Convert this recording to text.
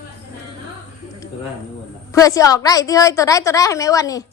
ตัวแรกไม่อ้วนนะ เพื่อสิออกได้ที่เฮ้ยตัวได้ตัวได้ให้แม่อ้วนนี่